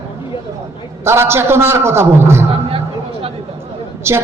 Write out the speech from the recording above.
তারা চেতনার কথা বলতেন।